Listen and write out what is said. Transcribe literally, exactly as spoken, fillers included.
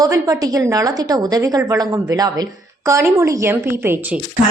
கோவில்பட்டியில் நலத்திட்ட உதவிகள் வழங்கும் விழாவில் கனிமொழி எம்பி பேச்சு.